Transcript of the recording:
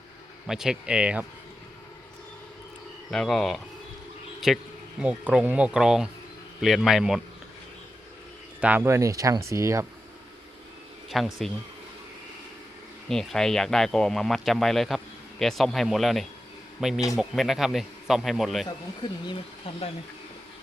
มาเช็คแอร์ครับ แล้วก็เช็คโม่กรงโม่กรอง เปลี่ยนใหม่หมด ตามด้วยนี่ช่างสีครับ ช่างสิง นี่ใครอยากได้ก็มามัดจำไว้เลยครับ แกซ่อมให้หมดแล้วนี่ ไม่มีหมกเม็ดนะครับนี่ ซ่อมให้หมดเลย แต่ผมขึ้นอย่างนี้ไหมทำได้ไหม?